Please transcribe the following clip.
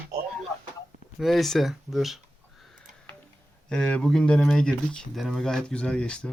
Neyse dur. Bugün denemeye girdik. Deneme gayet güzel geçti.